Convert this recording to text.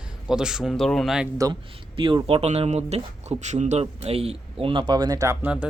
কত সুন্দর ওড়না, একদম পিওর কটনের মধ্যে খুব সুন্দর এই ওড়না পাবেন এটা আপনাদের।